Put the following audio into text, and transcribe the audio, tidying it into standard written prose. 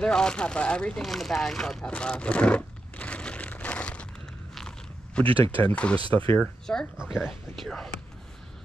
They're all Peppa. Everything in the bags are Peppa. Okay. Would you take 10 for this stuff here? Sure. Okay, thank you.